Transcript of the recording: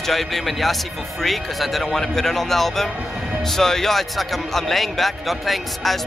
Joey Bloom and Yassi for free because I didn't want to put it on the album. So yeah, it's like I'm laying back, not playing as